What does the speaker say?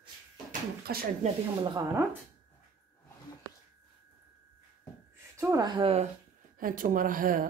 مبقاش عندنا بهم الغرض. شفتوا راه هانتوما راه.